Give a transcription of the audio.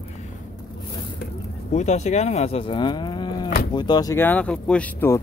Qo'y tashiganimi asosan? Ha, qo'y tashigani qilib qo'yishibdi.